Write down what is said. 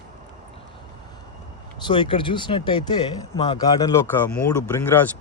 so ఇక్కడ చూసినట్టయితే మా గార్డెన్లో ఒక 3 భృంగరాజ్